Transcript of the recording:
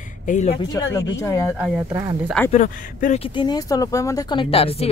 Ey, los bichos allá atrás, Andrés. Ay, pero es que tiene esto, lo podemos desconectar. Sí.